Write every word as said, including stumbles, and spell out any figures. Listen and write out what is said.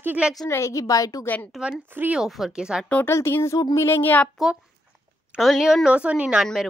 की कलेक्शन रहेगी buy two get one free offer के साथ। टोटल तीन सूट मिलेंगे आपको ओनली ऑन नौ सौ निन्यानवे।